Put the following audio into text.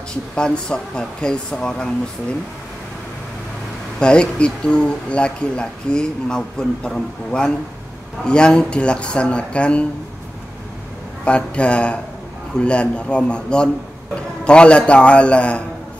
Kewajiban sebagai seorang muslim, baik itu laki-laki maupun perempuan, yang dilaksanakan pada bulan Ramadan. Qala ta'ala.